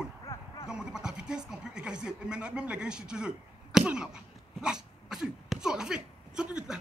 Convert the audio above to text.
Ils ont monté par ta vitesse qu'on peut égaliser. Et maintenant, même les gagner chez eux. Explose maintenant. Lâche, assume, sors, la fin. Sors plus vite là.